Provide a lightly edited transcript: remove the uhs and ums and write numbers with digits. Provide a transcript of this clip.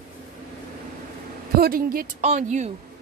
Putting it on you.